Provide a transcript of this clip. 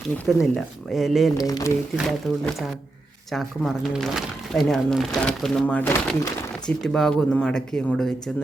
നിൽക്കുന്നില്ല. ഇലയല്ലേ, വെയിറ്റ് ഇല്ലാത്തതുകൊണ്ട് ചാക്ക് മറിഞ്ഞു പോവാം. അതിനകത്ത് ചാക്കൊന്ന് മടക്കി ചുറ്റുഭാഗം ഒന്ന് മടക്കി അങ്ങോട്ട് വെച്ച്.